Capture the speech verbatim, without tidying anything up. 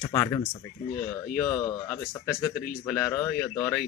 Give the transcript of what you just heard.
पार्देऊ न सबैके। यो, यो अब सत्ताइस गते रिलिज भइला र यो दरै।